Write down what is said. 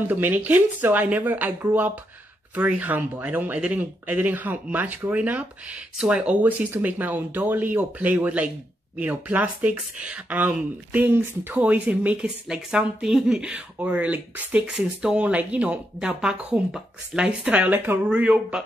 Dominican, so I grew up very humble. I didn't have much growing up. So I always used to make my own dolly or play with, like, you know, plastics, things and toys, and make it like something, or like sticks and stone, like, you know, that back home box lifestyle, like a real back.